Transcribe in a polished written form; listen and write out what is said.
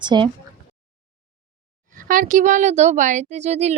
আর কি বলো তো, বাড়িতে যদি